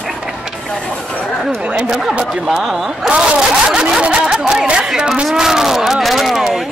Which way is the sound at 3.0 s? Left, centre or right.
Centre.